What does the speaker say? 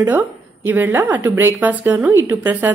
ఈవేళ అటు బ్రేక్ఫాస్ట్ గాను ఇటు ప్రసాద్.